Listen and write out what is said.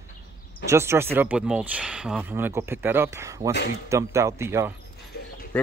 Just dress it up with mulch. I'm gonna go pick that up once we dumped out the river.